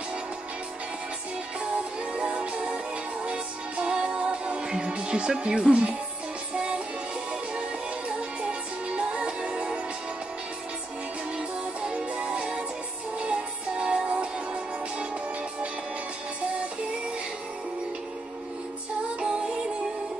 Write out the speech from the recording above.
She's so cute.